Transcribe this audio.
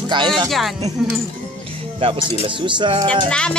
Kain na. Dyan. Tapos sila Susa. Yan namin.